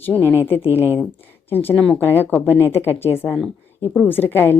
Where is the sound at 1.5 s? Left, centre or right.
Left.